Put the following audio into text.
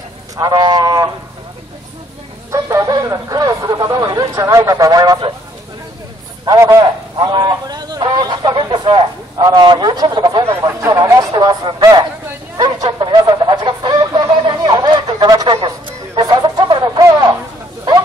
ちょっと覚えるのに苦労する方もいるんじゃないかと思います。なので、これをきっかけにですね、YouTube とかそういうのにも一応流してますんで、ぜひちょっと皆さんで8月10日までに覚えていただきたいんです。で、早速ちょっとね、今日どん